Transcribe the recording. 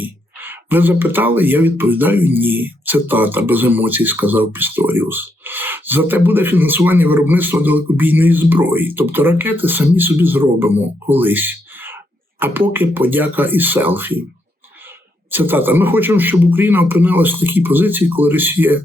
Ви запитали, я відповідаю ні. Цитата, без емоцій сказав Пісторіус. Зате буде фінансування виробництва далекобійної зброї, тобто ракети самі собі зробимо колись. А поки подяка і селфі. Цитата. Ми хочемо, щоб Україна опинилась в такій позиції, коли Росія